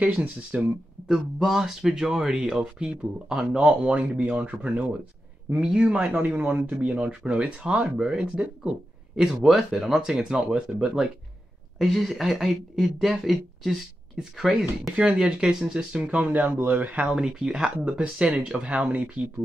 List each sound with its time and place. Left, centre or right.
0.1 s speech: right
0.6 s speech: centre; by 4.8 s right
5.6 s speech: centre
6.2 s speech: right
11.8 s speech: centre
15.0 s speech: centre; by 17.0 s right
17.0 s speech: centre
18.9 s speech: right